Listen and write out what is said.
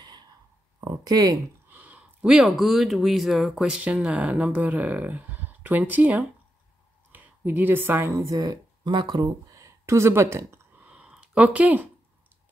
Okay, we are good with question number 20. Huh? We did assign the macro to the button. Okay.